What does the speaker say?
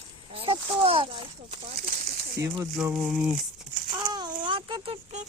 Що то? Всі в одному місці. Ей, я тут.